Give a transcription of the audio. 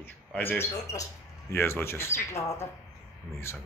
Ajde. Je zločas. Jesi gladan? Nisam.